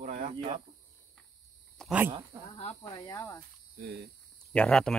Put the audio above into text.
Por allá está. ¡Ay! Ajá, por allá va. Sí. Ya rato me